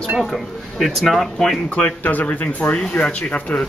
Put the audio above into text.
Welcome. It's not point and click, does everything for you. You actually have to